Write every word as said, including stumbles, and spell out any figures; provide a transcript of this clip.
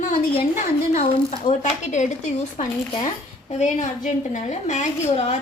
வந்து எண்ணெய் வந்து நான் ஒன் ஒரு பேக்கெட் எடுத்து யூஸ் பண்ணிட்டேன், வேணும் அர்ஜென்ட்டுனால. மேகி ஒரு ஆறு.